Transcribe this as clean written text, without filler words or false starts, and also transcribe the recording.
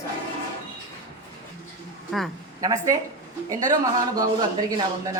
నమస్తే. ఎందరో మహానుభావులు, అందరికీ నా వందన.